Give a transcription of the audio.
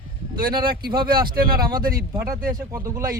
তো এনারা কিভাবে আসলেন আর আমাদের ইটভাটাতে এসে কতগুলা।